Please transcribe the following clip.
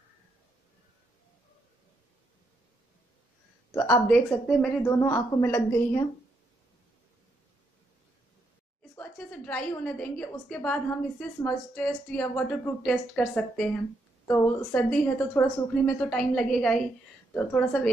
तो आप देख सकते हैं मेरी दोनों आंखों में लग गई है। इसको अच्छे से ड्राई होने देंगे, उसके बाद हम इसे स्मज टेस्ट या वाटरप्रूफ टेस्ट कर सकते हैं। तो सर्दी है तो थोड़ा सूखने में तो टाइम लगेगा ही, तो थोड़ा सा वेट।